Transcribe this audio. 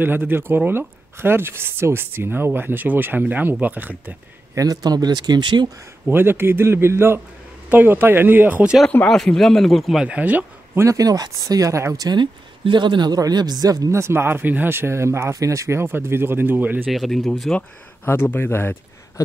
هذا ديال كورولا خارج في 66، ها هو حنا شوفوا شحال من عام وباقي خدام. يعني الطوموبيلات كيمشيو، وهذا كيدل بلا تويوتا. يعني اخوتي راكم عارفين بلا ما نقول لكم هذه الحاجة. وهنا كاينه واحد السيارة عاوتاني اللي غادي نهضروا عليها، بزاف الناس ما عارفينهاش فيها، وفي هذا الفيديو غادي ندويو عليها، غادي ندوزوها. هاد البيضة هذه.